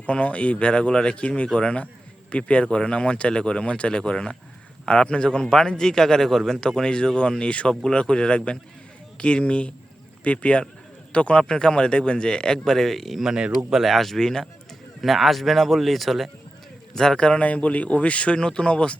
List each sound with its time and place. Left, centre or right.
0.0 s a man's voice: left; by 13.2 s centre
13.2 s speech: centre
13.8 s speech: centre; by 18.9 s left